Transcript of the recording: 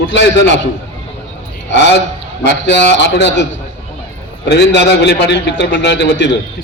कुठलाही सण असू, आज मागच्या आठवड्यातच प्रवीण दादा घुले पाटील मित्रमंडळाच्या वतीनं.